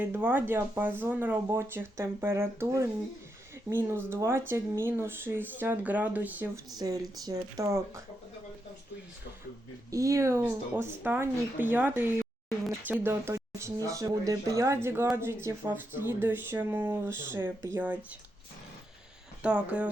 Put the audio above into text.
2, діапазон робочих температур мінус 20, мінус 60 градусів Цельсія. Так. І останній, п'ятий в відео, точніше, буде 5 гаджетів, а в слідуючому ще 5. Так, і